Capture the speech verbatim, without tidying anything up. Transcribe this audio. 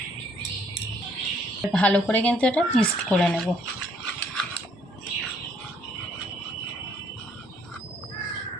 ভালো করে কিন্তু এটা মিক্সড করে নেব।